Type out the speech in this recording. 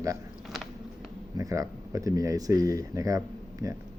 ละ นะครับ ก็จะมี IC นะครับเนี่ย